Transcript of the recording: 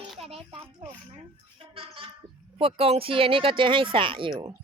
ก็ได้ตัดผมมัน พวกกองเชียร์นี่ก็จะให้สระอยู่